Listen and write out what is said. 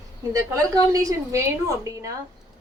இந்த colour combination வேணும் அப்படின்னா.